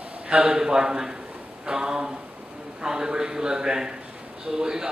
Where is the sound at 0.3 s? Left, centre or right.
Right.